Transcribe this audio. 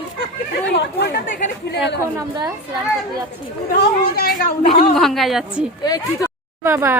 এখন আমরা স্নান করতে যাচ্ছি, গঙ্গায় যাচ্ছি। বাবা।